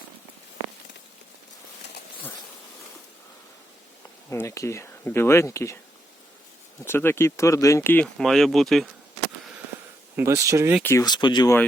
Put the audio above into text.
Який біленький. Це такий тверденький, має бути без черв'яків, сподіваюся.